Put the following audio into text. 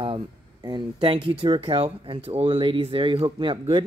And thank you to Raquel and to all the ladies there. You hooked me up good.